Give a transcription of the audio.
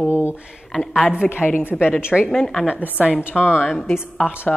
And advocating for better treatment, and at the same time, this utter